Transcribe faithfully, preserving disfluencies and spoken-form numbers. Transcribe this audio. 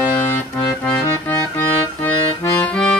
(no speech)